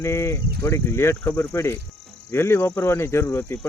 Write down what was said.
થોડીક લેટ ખબર પડી, વહેલી વાપરવાની જરૂર હતી. પણ.